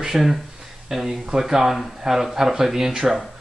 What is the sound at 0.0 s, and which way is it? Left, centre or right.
Speech, centre.